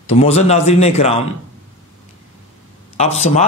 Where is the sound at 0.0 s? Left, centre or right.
Centre.